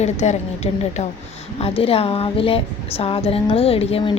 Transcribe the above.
എടുത്ത് ഇറങ്ങിയിട്ടുണ്ട് കേട്ടോ. അത് രാവിലെ സാധനങ്ങൾ മേടിക്കാൻ വേണ്ടി.